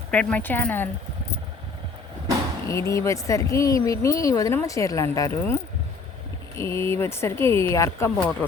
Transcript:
Subscribe my channel. ఇది వచ్చేసరికి వీటిని వదినమ్మ చీరలు అంటారు. ఇవి వచ్చేసరికి అర్కా బార్డర్.